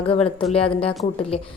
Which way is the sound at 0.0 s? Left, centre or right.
Centre.